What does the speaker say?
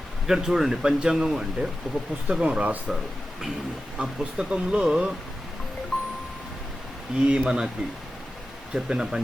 ఇక్కడ చూడండి, పంచాంగం అంటే ఒక పుస్తకం రాస్తారు. ఆ పుస్తకంలో ఈ మనకి చెప్పిన.